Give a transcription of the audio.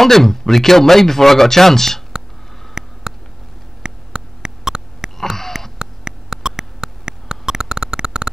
Him, but he killed me before I got a chance.